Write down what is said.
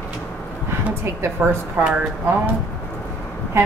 I'll take the first card. Oh,